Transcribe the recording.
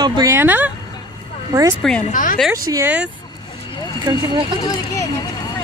Oh, Brianna? Where is Brianna? Huh? There she is. Come give her a hug. Do it again.